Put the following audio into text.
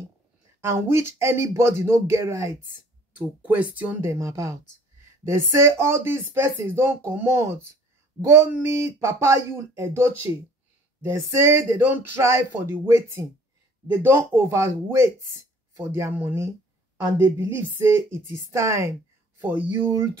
And which anybody no get right to question them about. They say all these persons don't come out, go meet Papa Yul Edochie. They say they don't try for the waiting. They don't overwait for their money. And they believe say it is time for Yul.